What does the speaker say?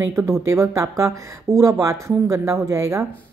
नहीं तो धोते वक्त आपका पूरा बाथरूम गंदा हो जाएगा।